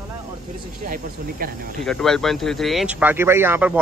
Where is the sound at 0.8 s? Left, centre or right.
Right.